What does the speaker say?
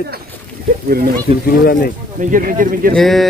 Minggir, minggir, minggir.